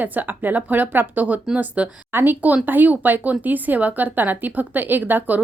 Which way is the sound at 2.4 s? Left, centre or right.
Right.